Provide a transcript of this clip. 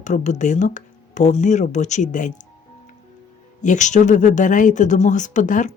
Про будинок повний робочий день. Якщо ви вибираєте домогосподарку,